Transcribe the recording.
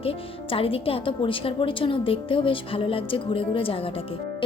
চারিদিকটা এত পরিষ্কার পরিচ্ছন্ন, দেখতেও বেশ ভালো লাগছে ঘুরে ঘুরে জায়গাটাকে।